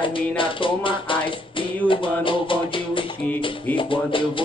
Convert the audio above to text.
Mina toma ice e os mano vão de whisky. E quando eu vou